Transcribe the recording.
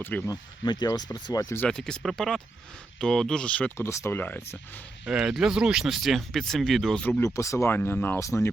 Потрібно миттєво спрацювати і взяти якийсь препарат, то дуже швидко доставляється. Для зручності під цим відео зроблю посилання на основні.